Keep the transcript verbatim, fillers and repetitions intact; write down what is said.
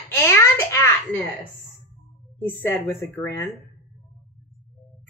And Atlas, he said with a grin.